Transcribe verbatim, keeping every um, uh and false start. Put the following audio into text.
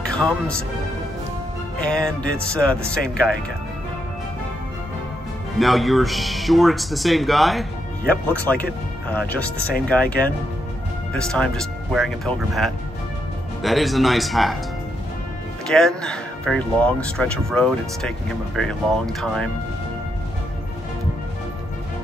Comes, and it's uh, the same guy again. Now you're sure it's the same guy? Yep, looks like it. Uh, just the same guy again. This time just wearing a pilgrim hat. That is a nice hat. Again, very long stretch of road. It's taking him a very long time.